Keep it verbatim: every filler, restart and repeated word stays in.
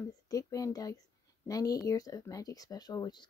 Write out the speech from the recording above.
It's Dick Van Dyke's ninety-eight Years of Magic Special, which is